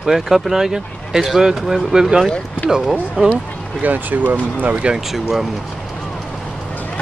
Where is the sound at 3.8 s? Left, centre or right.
Right.